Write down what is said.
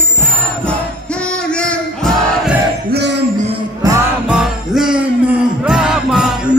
Hare Rama Rama Rama. Rama.